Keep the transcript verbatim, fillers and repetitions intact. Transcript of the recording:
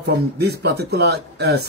From this particular uh,